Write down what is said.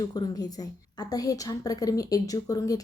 करून घ्यायचं आहे. आता हे छान प्रकारे मी एकजीव करून घेतलं.